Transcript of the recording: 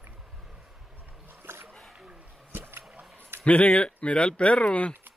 Miren, mira el perro.